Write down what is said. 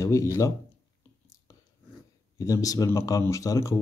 إلى، إذا بالنسبة للمقام المشترك هو.